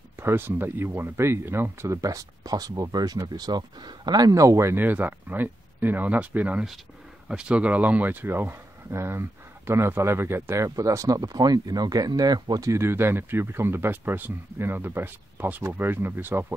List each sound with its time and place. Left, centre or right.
0.2 s speech: right
4.8 s speech: right